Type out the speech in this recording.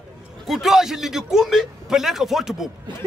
Kutoa shilingi 10 peleka 40 bob.